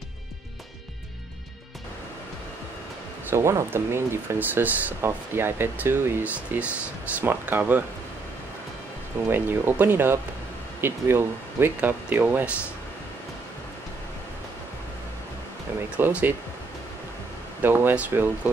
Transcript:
So one of the main differences of the iPad2 is this smart cover. When you open it up, it will wake up the OS. When we close it, the OS will go